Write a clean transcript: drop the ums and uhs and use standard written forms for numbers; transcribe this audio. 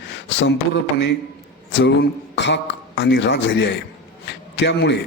संपूर्णपणे जळून खाक आणि राख झाली आहे. त्यामुळे.